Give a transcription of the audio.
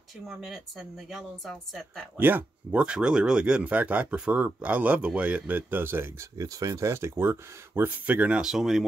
2 more minutes and the yellow's all set that way. Yeah, works really, really good. In fact, I love the way it does eggs. It's fantastic. We're figuring out so many more.